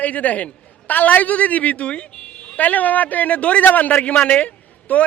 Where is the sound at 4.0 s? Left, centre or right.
Left.